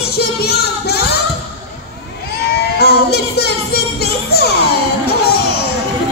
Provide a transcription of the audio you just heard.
Should be on the Lips to Lips with Vincent.